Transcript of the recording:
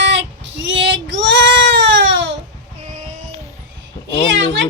কে গো? এ আমার।